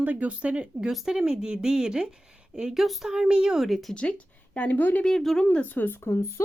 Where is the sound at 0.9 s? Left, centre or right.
Centre.